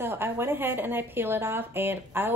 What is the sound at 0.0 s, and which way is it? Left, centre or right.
A woman's voice, centre.